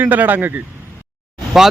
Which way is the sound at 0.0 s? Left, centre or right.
Right.